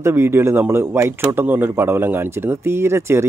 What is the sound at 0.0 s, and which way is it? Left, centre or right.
Speech, right.